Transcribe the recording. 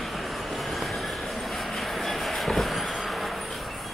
(no speech)